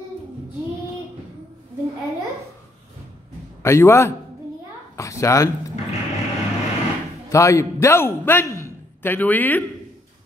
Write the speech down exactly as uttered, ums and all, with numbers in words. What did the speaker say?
جي بالألف. أيوه. بالياء. أحسنت. طيب دوما تنوين.